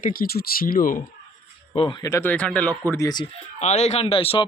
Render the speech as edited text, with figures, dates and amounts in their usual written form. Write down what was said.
একটা কিছু ছিল। ও, এটা তো এখানটায় লক করে দিয়েছি। আর এখানটায় সব।